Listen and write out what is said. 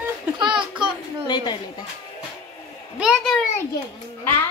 Later, later. Better again.